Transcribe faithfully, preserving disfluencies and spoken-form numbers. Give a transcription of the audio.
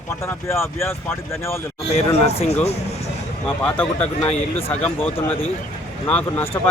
పట్టణ బీఆర్ఎస్ పార్టీకి ధన్యవాదాలు. నా పేరు నర్సింగు. మా పాతగుట్టకు నా ఇల్లు సగం పోతున్నది. నాకు నష్టప.